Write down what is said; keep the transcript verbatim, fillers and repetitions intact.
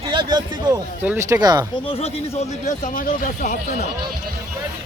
চল্লিশ টাকা। পনেরোশো কিনি চল্লিশ, আমাদের ব্যবসা হচ্ছে না।